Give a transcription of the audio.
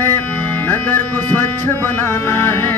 नगर को स्वच्छ बनाना है।